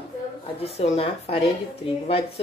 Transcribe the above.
Adicionar farinha de trigo. Vai adicionar.